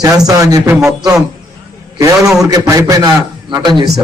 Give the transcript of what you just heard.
చేస్తామని చెప్పి మొత్తం కేవలం ఊరికే పై పైన నటన చేశారు.